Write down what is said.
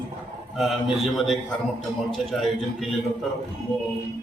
मिरजेमध्ये एक फार मोठ्या मोर्चाचे आयोजन केलेलं होतं.